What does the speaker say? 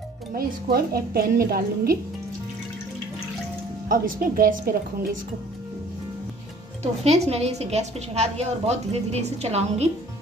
तो मैं इसको अब एक पैन में डाल लूँगी। अब इस पर गैस पे रखूँगी इसको। तो फ्रेंड्स, मैंने इसे गैस पे चढ़ा दिया और बहुत धीरे धीरे इसे चलाऊँगी।